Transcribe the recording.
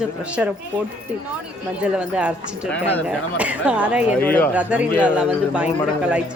ப்ரெஷரை போட்டு மஞ்சளை வந்து அரைச்சிட்டு இருக்காங்க. ஆனால் என்னோட பிரதர் இன்லாலாம் வந்து பயங்கர கலாய்ச்சி.